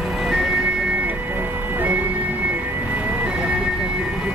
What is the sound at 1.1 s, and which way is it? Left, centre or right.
Music, right.